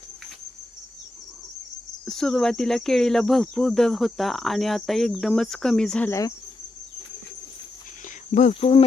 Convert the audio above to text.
सुरुवातीला केळीला भरपूर दर होता आणि आता एकदमच कमी झाला आहे भरपूर.